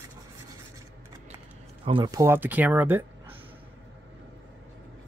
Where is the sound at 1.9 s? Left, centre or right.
Centre.